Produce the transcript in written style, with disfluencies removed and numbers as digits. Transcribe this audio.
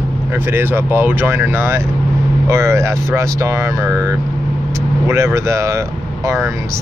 Or if it is a ball joint or not, or a thrust arm, or whatever the arms.